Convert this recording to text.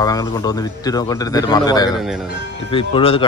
സാധനങ്ങൾ കൊണ്ടുവന്ന് വിറ്റ് കൊണ്ടിരുന്ന ഒരു മാർക്കറ്റായിരുന്നു. ഇപ്പോഴും അത്.